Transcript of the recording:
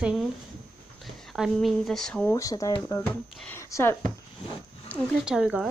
Thing. I mean this horse that I rode on. So I'm gonna tell you guys.